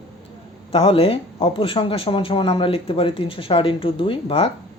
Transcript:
তাহলে অপর সংখ্যা সমান সমান আমরা লিখতে পারি 360 ইন্টু 2 ভাগ।